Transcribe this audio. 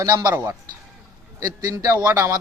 Number ward. এই তিনটা word আমাদের।